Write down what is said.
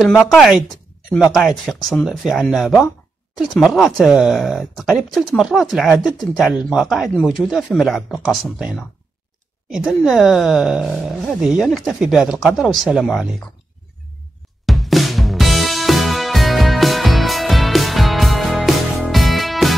المقاعد في عنابة ثلاث مرات، تقريبا ثلاث مرات العدد نتاع المقاعد الموجودة في ملعب قسنطينة. إذن هذه هي، نكتفي بهذا القدر والسلام عليكم.